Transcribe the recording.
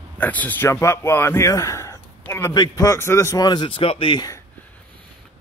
Let's just jump up while I'm here. One of the big perks of this one is it's got the